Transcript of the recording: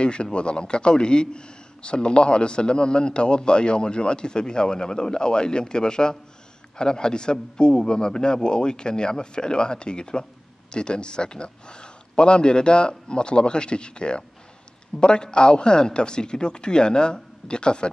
وشت بۆ دەڵم كقوله صلى الله عليه وسلم من توضأ يوم الجمعة فبها ونعمت. أو الأوائل يوم كتبشا هەرم حەدیسە بوو بە مەبنا بۆ ئەوەی کە نیعمە فعل وها تێگرتووە تێتەنی ساکنە. بەڵام لێرەدا مەطلبەکە شتێکی کەیە، بڕێک ئاوهان تەفسیر کردووە کتویانە دیقە.